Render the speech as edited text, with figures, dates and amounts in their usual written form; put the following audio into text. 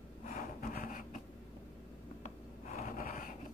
(no speech)